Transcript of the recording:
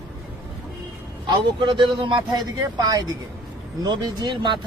আবু বকর রাদিয়াল্লাহু মাথা এদিকে, পা এদিকে। নবীজির মাথা।